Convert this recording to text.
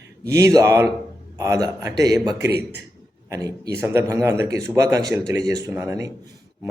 Eid all ఆదా అంటే బక్రీద్ అని ఈ సందర్భంగా అందరికీ శుభాకాంక్షలు తెలియజేస్తున్నానని.